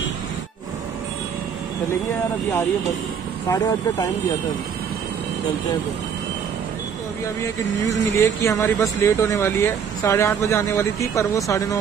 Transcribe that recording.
चलेंगे यार, अभी आ रही है बस, 8:30 का टाइम दिया था, अभी चलते हैं फिर। तो अभी अभी एक न्यूज़ मिली है कि हमारी बस लेट होने वाली है, 8:30 बजे आने वाली थी पर वो 9:30।